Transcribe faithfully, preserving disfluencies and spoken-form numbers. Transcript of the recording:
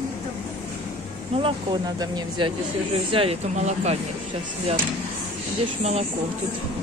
Молоко надо мне взять. Если уже взяли, то молока нет. Сейчас гляну. Где ж молоко? Тут.